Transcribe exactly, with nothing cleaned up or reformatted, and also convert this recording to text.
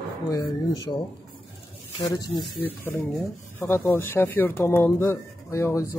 Bu ham yumshoq. Коричневый цвет qilingan. Faqat hozir shofyor tomonida oyog'ingizni.